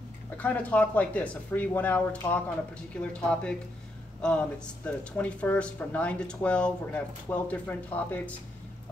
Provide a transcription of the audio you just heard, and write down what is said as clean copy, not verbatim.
A kind of talk like this, a free 1-hour talk on a particular topic. It's the 21st from 9 to 12. We're going to have 12 different topics.